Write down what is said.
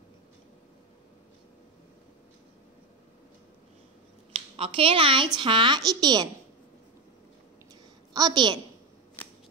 OK，来查1点、2点。